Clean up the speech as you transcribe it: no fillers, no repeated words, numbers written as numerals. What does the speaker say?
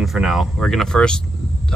For now, we're gonna first